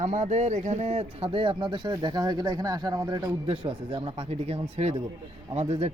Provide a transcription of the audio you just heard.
আমাদের এখানে ছাদে আপনাদের সাথে দেখা হয়ে গেলে, এখানে আসার আমাদের একটা উদ্দেশ্য আছে যে আমরা পাখিটিকে এখন ছেড়ে দেবো। আমাদের যে